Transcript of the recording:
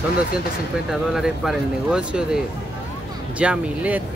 Son $250 para el negocio de Yamilet.